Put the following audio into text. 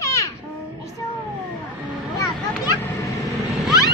Nè. Giờ có biết.